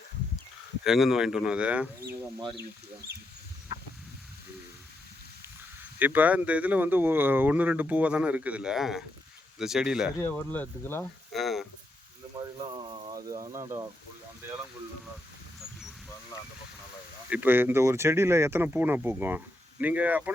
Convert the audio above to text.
எங்கேருந்து வாங்கிட்டு வரணும் அது? இங்கே தான் மாரி முத்து தான். இப்போ இந்த இதில் வந்து ஒன்று ரெண்டு பூவாக தானே இருக்குதுல்ல இந்த செடியில்? சரியாக வரல இதுக்கெல்லாம். ஆ. இந்த மாதிரிலாம் அது அண்ணாண்ட புல், அந்த இளங்குள் நல்லா இருக்கும். தண்ணி கொடுப்பாங்க, அந்த பக்கம் நல்லா இருக்கும். இப்போ இந்த ஒரு செடியில் எத்தனை பூனா பூக்கும்? நீங்கள் அப்போ?